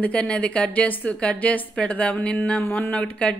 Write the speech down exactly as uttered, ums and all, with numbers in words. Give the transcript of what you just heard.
అందుకని అది కట్ చేస్తూ కట్ చేసి పెడదాము. నిన్న మొన్న ఒకటి కట్.